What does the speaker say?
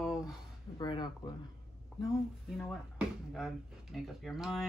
The bright aqua. No, you know what? Oh my God, make up your mind.